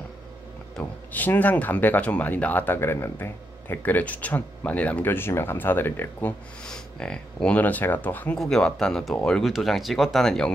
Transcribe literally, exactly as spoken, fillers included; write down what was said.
또 신상 담배가 좀 많이 나왔다 그랬는데 댓글에 추천 많이 남겨주시면 감사드리겠고, 네, 오늘은 제가 또 한국에 왔다는 또 얼굴 도장 찍었다는 영.